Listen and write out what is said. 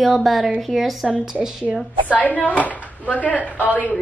Feel better. Here's some tissue. Side note, look at all the